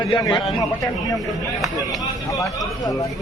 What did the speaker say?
1માં 50.